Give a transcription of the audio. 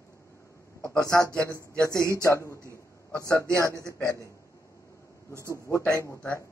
और बरसात जैसे ही चालू होती है और सर्दियाँ आने से पहले दोस्तों वो टाइम होता है।